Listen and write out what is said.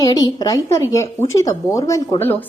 ಅಡಿ ರೈತರಿಗೆ ಉಚಿತ ಬೋರ್ವೆಲ್ ಕೊಡಲು.